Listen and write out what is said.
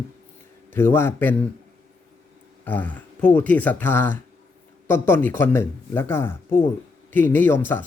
ถือว่าเป็น ผู้ที่ศรัทธา ต้นๆอีกคนหนึ่ง แล้วก็ผู้ที่นิยมสะ